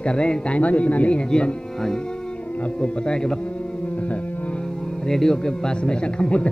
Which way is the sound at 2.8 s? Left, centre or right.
Left.